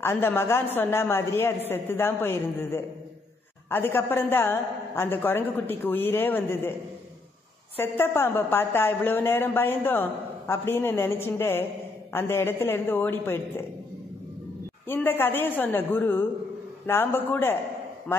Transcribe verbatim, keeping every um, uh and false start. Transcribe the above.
அந்த மகான் சொன்ன மாதிரியே அது செத்து தான் போயிருந்தது. அதுக்கப்புறம்தான் அந்த குரங்கு குட்டிக்கு உயிரே வந்தது. செத்த பாம்பை பார்த்தா இவ்வளவு நேரம் பயந்தோம் அப்படின்னு நினைச்சுட்டே அந்த இடத்துல இருந்து ஓடி போயிடுது. இந்த கதையை சொன்ன குரு, நாம கூட.